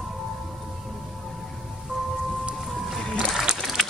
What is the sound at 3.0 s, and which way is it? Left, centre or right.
Music, centre.